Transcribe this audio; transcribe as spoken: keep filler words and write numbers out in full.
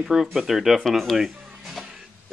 Proof, but they're definitely